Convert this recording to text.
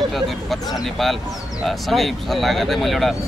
प्रतिष्ठान नेपाल सँगै सल्लाह गर्दै मैले एउटा।